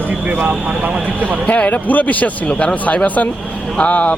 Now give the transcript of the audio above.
জিতবে বা মানে বাংলা জিততে পারে? হ্যাঁ, এটা পুরো বিশ্বাস ছিল, কারণ সাইফ হাসান।